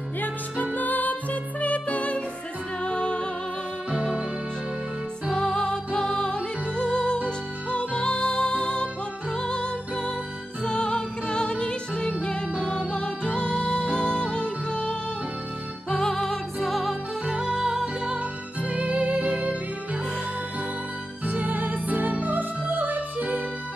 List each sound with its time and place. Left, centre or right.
0.7 s music: left
3.9 s music: centre
5.3 s music: centre
17.3 s music: centre
18.6 s music: right
21.3 s music: right